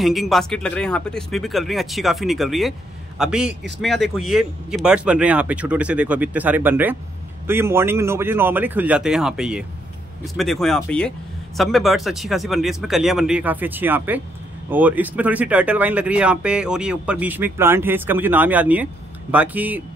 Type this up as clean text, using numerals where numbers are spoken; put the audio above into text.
Hanging basket लग रहे हैं यहाँ पे, तो इसमें भी कलरिंग अच्छी काफ़ी निकल रही है। अभी इसमें यहाँ देखो ये बर्ड्स बन रहे हैं यहाँ पे छोटे छोटे से, देखो अभी इतने सारे बन रहे हैं। तो ये मॉर्निंग में 9 बजे नॉर्मली खुल जाते हैं यहाँ पे। ये इसमें देखो यहाँ पे ये सब में बर्ड्स अच्छी खासी बन रही है, इसमें कलियाँ बन रही है काफ़ी अच्छी यहाँ पे। और इसमें थोड़ी सी टर्टल वाइन लग रही है यहाँ पे। और ये ऊपर बीच में एक प्लांट है, इसका मुझे नाम याद नहीं है। बाकी।